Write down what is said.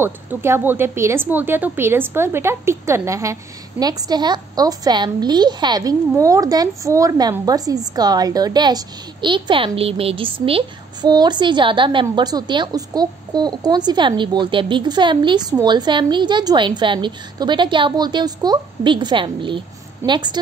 तो क्या बोलते हैं? पेरेंट्स बोलते हैं, तो पेरेंट्स पर बेटा टिक करना है। नेक्स्ट है a family having more than 4 members is called dash. एक फैमिली में जिसमें 4 से ज़्यादा मेंबर्स होते हैं उसको कौन सी फैमिली बोलते हैं? Big family, small family या ज्वाइंट फैमिली? तो बेटा क्या बोलते हैं उसको? Big family. Next.